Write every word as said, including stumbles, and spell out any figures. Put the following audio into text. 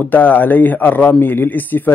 المدعى عليه الرامي للاستفادة.